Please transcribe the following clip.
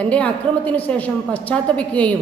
തന്റെ അക്രമത്തിനു ശേഷം പശ്ചാത്തപിക്കുകയും.